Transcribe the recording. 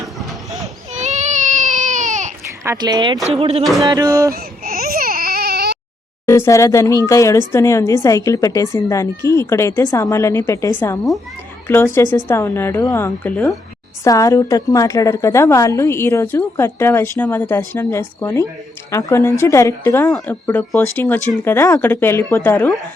అట్లా ఏడ్చకూడదు బంగారు. చూసారా, దాన్ని ఇంకా ఏడుస్తూనే ఉంది సైకిల్ పెట్టేసిన దానికి. ఇక్కడైతే సామాన్లన్నీ పెట్టేశాము, క్లోజ్ చేసేస్తా ఉన్నాడు ఆ uncle. Sir truck మాట్లాడారు కదా, వాళ్ళు ఈరోజు కట్రా వైష్ణవమాత దర్శనం చేసుకొని అక్కడ నుంచి డైరెక్ట్గా ఇప్పుడు పోస్టింగ్ వచ్చింది కదా అక్కడికి వెళ్ళిపోతారు.